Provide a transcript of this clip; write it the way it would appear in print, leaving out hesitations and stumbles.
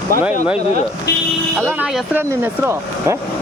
ಮೈಸೂರು. ಅಲ್ಲ, ನಾ ಹೆಸ್ರೇನು ನಿನ್ನ ಹೆಸರು?